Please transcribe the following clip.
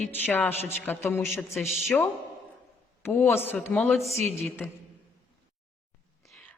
І чашечка, тому що це що? Посуд. Молодці, діти.